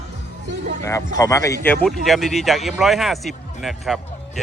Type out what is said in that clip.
นะครับ เข้ามาก็อีกเจอบูธกิจกรรมดีๆจาก M150 นะครับ